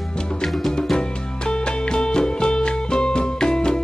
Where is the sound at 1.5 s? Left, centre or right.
Left.